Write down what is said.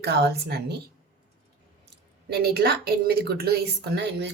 కావాల్సినన్ని. నేను ఇట్లా 8 గుడ్లు తీసుకున్నా. 8.